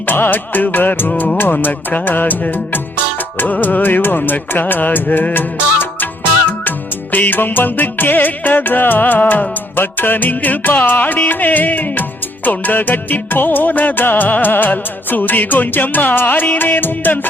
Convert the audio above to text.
பாட்டு வரும் உனக்காக, ஓய் உனக்காக. தெய்வம் வந்து கேட்டதால் பக்தன் இங்கு பாடினே, தொண்ட கட்டி போனதால் சுதி கொஞ்சம் மாறினேன். உந்தன்.